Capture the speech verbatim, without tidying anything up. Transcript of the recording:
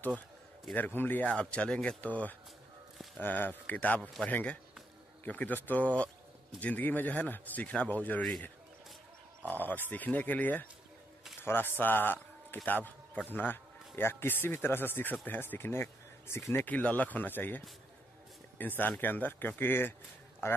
तो इधर घूम लिया, अब चलेंगे तो आ, किताब पढ़ेंगे, क्योंकि दोस्तों ज़िंदगी में जो है ना सीखना बहुत ज़रूरी है और सीखने के लिए थोड़ा सा किताब पढ़ना या किसी भी तरह से सीख सकते हैं। सीखने सीखने की ललक होना चाहिए इंसान के अंदर, क्योंकि अगर।